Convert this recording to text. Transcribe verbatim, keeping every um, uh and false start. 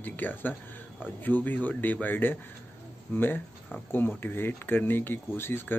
जिज्ञासा, और जो भी हो day by day मैं आपको मोटिवेट करने की कोशिश कर।